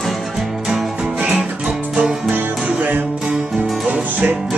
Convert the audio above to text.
Ik at wel naar de ramp, of zet.